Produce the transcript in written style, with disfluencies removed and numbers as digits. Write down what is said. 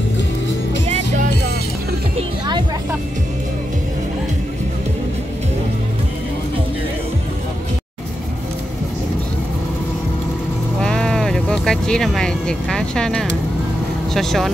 Wow, cho có cá chí là mày thì khá xa nè. Sọ sọ.